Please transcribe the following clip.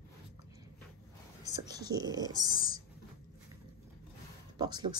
So here it is. The box looks